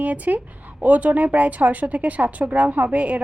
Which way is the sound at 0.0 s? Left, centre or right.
Right.